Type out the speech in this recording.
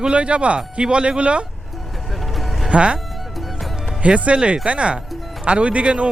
এগুলোই যাবা? কি বল এগুলো? হ্যাঁ, হেসেলে, তাই না? আর ওইদিকে।